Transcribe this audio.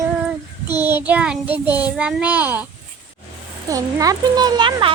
തീരും എന്റെ ദൈവമേ. എന്നാ പിന്നെ എല്ലാം.